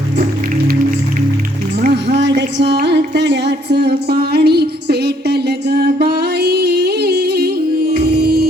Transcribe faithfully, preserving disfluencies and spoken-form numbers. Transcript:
महाडच्या तळ्याचं पाणी पेटल ग बाई.